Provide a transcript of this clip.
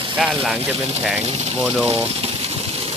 ด้านหลังจะเป็นแผงโมโน